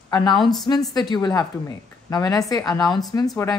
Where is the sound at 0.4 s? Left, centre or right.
Centre.